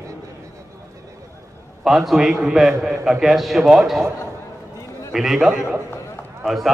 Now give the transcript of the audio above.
501 रुपए का cash award मिलेगा। और।